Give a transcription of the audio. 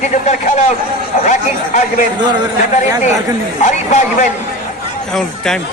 খেলোয়াড় রাকিব আসবেন, যথারীতি আরিফ আসবেন। এখন টাইম।